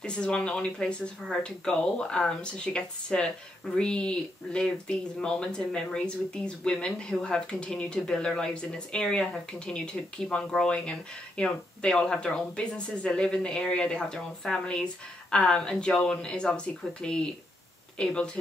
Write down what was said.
This is one of the only places for her to go, so she gets to relive these moments and memories with these women who have continued to build their lives in this area and have continued to keep on growing, and you know, they all have their own businesses, they live in the area, they have their own families, and Joan is obviously quickly able to